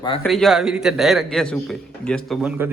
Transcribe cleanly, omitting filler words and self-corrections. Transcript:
ભાખરી જો આવી રીતે ડાયરેક્ટ ગેસ ઉપર, ગેસ તો બંધ કરી.